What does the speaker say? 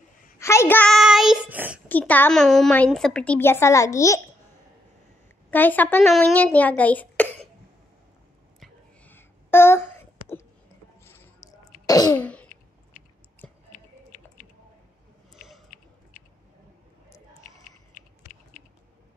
Hai guys, kita mau main seperti biasa lagi. Guys, apa namanya ya guys?